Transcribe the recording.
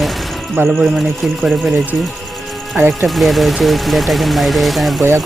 ভালো পরিমাণে কিল করে ফেলেছি। আর একটা প্লেয়ার রয়েছে, ওই প্লেয়ারটাকে মাইরে এখানে বয়া।